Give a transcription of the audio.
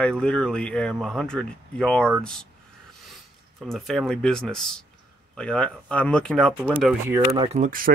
I literally am 100 yards from the family business. Like I'm looking out the window here and I can look straight.